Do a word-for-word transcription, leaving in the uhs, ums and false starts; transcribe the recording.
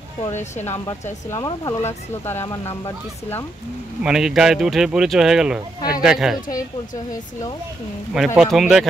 পরে সে নাম্বার চাইছিল, আমারও ভালো লাগছিল, তারে আমার নাম্বার দিছিলাম। মানে কি গাড়িতে উঠে পরিচয় হয়ে গেল? এক হ্যাঁ, গাড়িতে দেখায়? উঠেই পরিচয় হয়েছিল। মানে প্রথম দেখা।